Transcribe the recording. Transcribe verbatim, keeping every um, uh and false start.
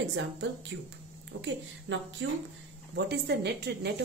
Example, cube. Okay, now cube, what is the net net?